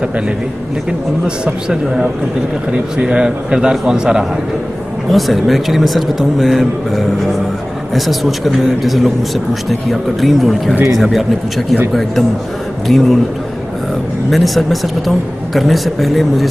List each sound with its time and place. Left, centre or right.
1.2 s a man's voice: centre
5.1 s speech: centre
14.3 s speech: centre